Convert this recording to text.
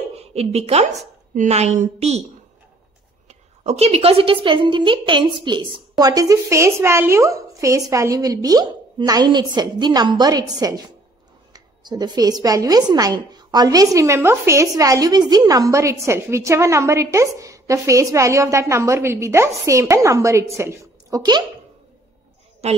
It becomes 90. Okay, because it is present in the tens place. What is the face value? Face value will be 9 itself, the number itself. So the face value is 9. Always remember, face value is the number itself. Whichever number it is, the face value of that number will be the same the number itself. Okay. Now